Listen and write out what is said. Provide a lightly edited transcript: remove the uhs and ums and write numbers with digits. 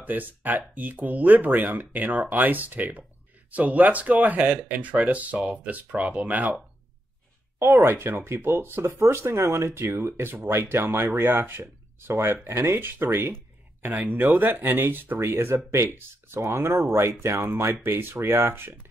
This at equilibrium in our ICE table. So let's go ahead and try to solve this problem out. All right, gentle people, so the first thing I want to do is write down my reaction. So I have NH3, and I know that NH3 is a base, so I'm going to write down my base reaction.